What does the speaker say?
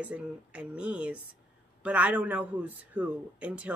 and me's, but I don't know who's who until